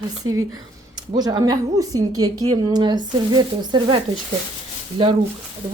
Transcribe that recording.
Красиві. Боже, а м'ягусінькі, які серветочки для рук.